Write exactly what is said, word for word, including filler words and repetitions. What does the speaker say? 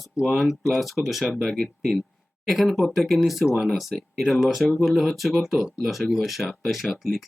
One plus কত? সাত ভাগের তিন। এখানে প্রত্যেকের নিচে ওয়ান আছে, এটা লসাগু করলে হচ্ছে কত? লসাগু হয় সাত, তাই সাত লিখলাম।